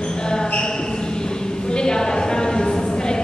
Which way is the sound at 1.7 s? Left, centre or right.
Centre.